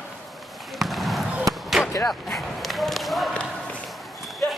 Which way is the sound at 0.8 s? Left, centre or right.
Centre.